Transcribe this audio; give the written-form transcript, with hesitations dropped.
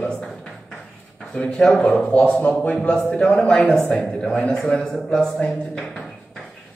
Plus theta. তুমি খেয়াল করো, cos 90 plus theta মানে minus sine theta, মাইনাসে মাইনাসে plus sine theta.